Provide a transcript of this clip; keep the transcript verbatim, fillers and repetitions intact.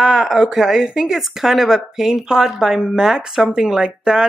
Uh, okay, I think it's kind of a paint pot by MAC, something like that.